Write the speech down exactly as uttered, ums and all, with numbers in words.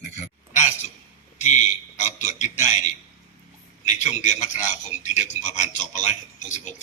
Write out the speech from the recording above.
นะครับ ล่าสุดที่เราตรวจยึดได้เนี่ย ในช่วงเดือนมกราคมถึงเดือนกุมภาพันธ์ สองพันห้าร้อยหกสิบหก.